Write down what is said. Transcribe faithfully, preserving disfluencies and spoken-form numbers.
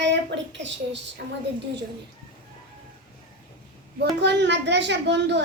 পরীক্ষা শেষ আমাদের দুজনের। এখন মাদ্রাসা বন্ধ।